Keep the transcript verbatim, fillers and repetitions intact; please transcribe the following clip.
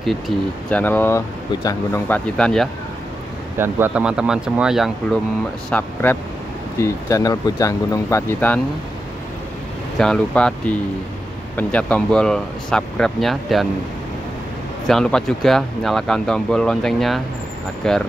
Di channel Bocah Gunung Pacitan ya. Dan buat teman-teman semua yang belum subscribe di channel Bocah Gunung Pacitan, jangan lupa dipencet tombol subscribe-nya dan jangan lupa juga nyalakan tombol loncengnya agar